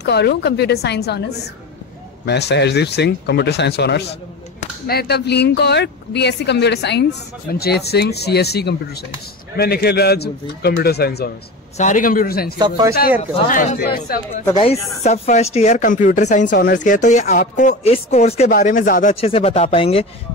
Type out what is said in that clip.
Kaur हूँ, computer science honours. मैं Sahajdeep Singh, computer science honours. मैं Tavleen Kaur, BSc computer science. Manchet Singh, CSC computer science. मैं Nikhil Raj, computer science honours. सारे computer science. सब first year के? तो guys सब first year computer science honours के है, तो ये आपको इस कोर्स के बारे में ज्यादा अच्छे से बता पाएंगे।